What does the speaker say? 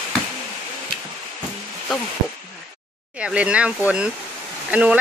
ต้มกบค่ะ แอบเล่นน้ำฝน อนุ